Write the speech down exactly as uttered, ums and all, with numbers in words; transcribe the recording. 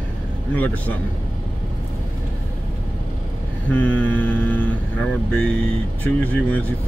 Let me look at something. Hmm, that would be Tuesday, Wednesday,